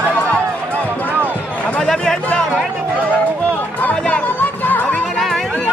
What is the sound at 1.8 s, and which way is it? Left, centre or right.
Chatter, centre.